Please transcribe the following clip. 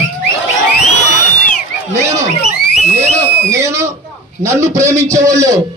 నేను నేను నేను నన్ను ప్రేమించే వాళ్ళు.